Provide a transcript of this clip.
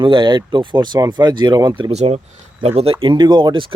82475 01777. లేకపోతే ఇండిగో ఒకటి.